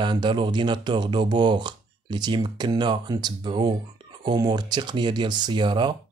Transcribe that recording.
عندها l'ordinateur de bord اللي تيمكننا نتبعوا الأمور التقنية ديال السيارة.